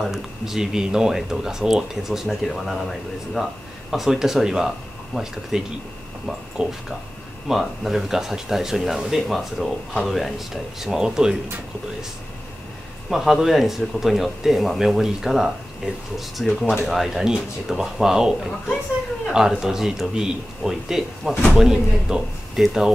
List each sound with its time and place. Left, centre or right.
0.0 s speech: centre
6.6 s speech: centre
13.1 s speech: centre